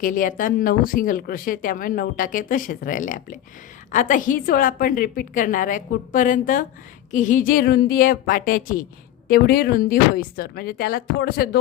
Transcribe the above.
केली आता 9 single crochet, त्यामुळे 9 टाके तसेच राहिले आपले. आता हीच ओळ आपण रिपीट करणार आहे कुठपर्यंत, की ही जी रुंदी आहे पाट्याची तेवढी रुंदी होईस्तोवर, म्हणजे त्याला थोडंसं.